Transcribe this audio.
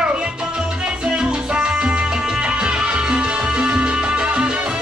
Y esto es lo que se usa.